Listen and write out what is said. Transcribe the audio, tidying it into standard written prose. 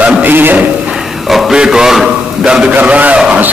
नहीं है और पेट और दर्द कर रहा है।